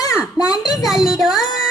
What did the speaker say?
நன்றி சொல்லிடுவோம்.